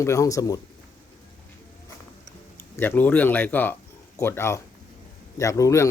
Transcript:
ไปห้องสมุด อยากรู้เรื่องอะไรก็กดเอา อยากรู้เรื่อง